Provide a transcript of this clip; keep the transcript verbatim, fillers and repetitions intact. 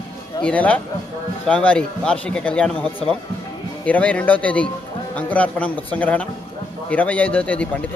ఈ నెల స్వామివారి వార్షిక కళ్యాణ మహోత్సవం, ఇరవై రెండవ తేదీ అంకురార్పణం మృత్సంగ్రహణం, ఇరవై ఐదవ తేదీ పండిత.